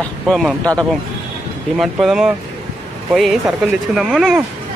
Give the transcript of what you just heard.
పోదాం మనం టాటా పోం, డిమార్ట్ పోదాము, పోయి సరుకులు తెచ్చుకుందాము మనము.